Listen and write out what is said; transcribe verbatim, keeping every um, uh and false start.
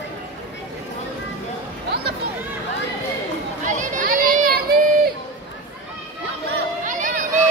Allez, Lily! Allez, Lily!